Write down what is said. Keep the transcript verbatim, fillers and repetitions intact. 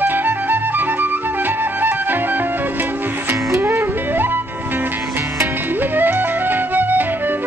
(no speech)